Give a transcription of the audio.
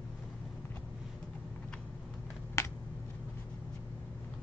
(no speech)